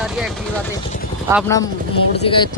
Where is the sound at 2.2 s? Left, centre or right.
Centre.